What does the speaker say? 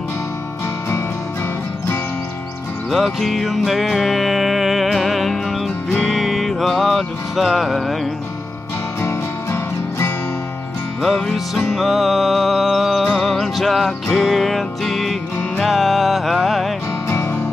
Lucky a man would be hard to find. Love you so much I can't deny.